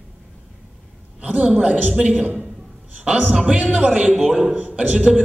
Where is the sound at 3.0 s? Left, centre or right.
Right.